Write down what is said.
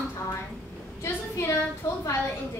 Time. Josephina told Violet and